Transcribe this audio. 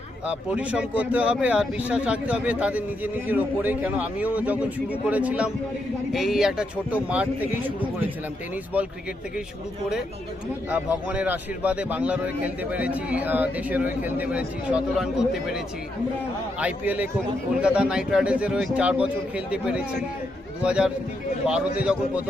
পরিশ্রম করতে হবে আর বিশ্বাস রাখতে হবে তাদের নিজের নিজের ওপরে। কেন আমিও যখন শুরু করেছিলাম, এই একটা ছোট মাঠ থেকেই শুরু করেছিলাম, tennis ball cricket থেকেই শুরু করে ভগবানের আশীর্বাদে বাংলার হয়ে খেলতে পেরেছি, দেশের হয়ে খেলতে পেরেছি, শতরান করতে পেরেছি। আইপিএলে কলকাতা নাইট রাইডার্সের হয়ে 4 বছর খেলতে পেরেছি। 2012-তে যখন প্রথম।